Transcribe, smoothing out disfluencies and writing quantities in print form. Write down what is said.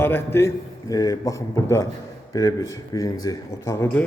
İbarətdir. Baxın, burada belə bir birinci otağıdır.